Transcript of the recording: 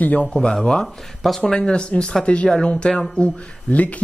Clients qu'on va avoir, parce qu'on a une stratégie à long terme où les clients